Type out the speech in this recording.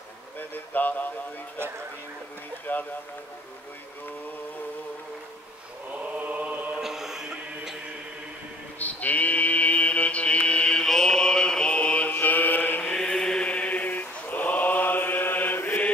În numele Tatălui și al Fiului și al Sfântului Duh. Sfinților mucenici.